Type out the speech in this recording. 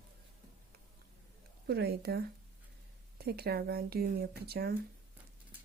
Burayı da tekrar ben düğüm yapacağım.